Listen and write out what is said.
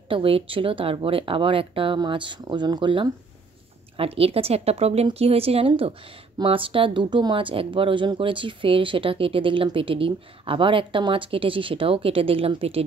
একটা ওয়েট ছিল। তারপরে আবার একটা মাছ ওজন করলাম। আর এর কাছে একটা প্রবলেম কি হয়েছে জানেন তো, মাছটা দুটো মাছ একবার ওজন করেছি, ফের সেটা কেটে দেখলাম পেটে ডিম, আবার একটা মাছ কেটেছি সেটাও কেটে দেখলাম পেটে।